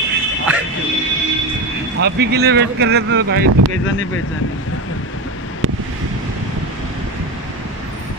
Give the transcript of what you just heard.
आप ही के लिए वेट कर रहे थे भाई, तो कैसा नहीं पहचाने।